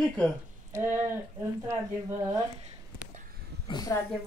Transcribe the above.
Într-adevăr.